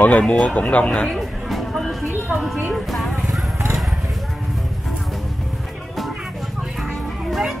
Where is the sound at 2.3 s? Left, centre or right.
Centre.